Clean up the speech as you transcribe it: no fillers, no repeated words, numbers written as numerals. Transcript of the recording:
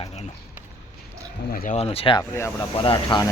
આગળનો. આમાં જવાનું છે આપણે. આપણા પરાઠા અને.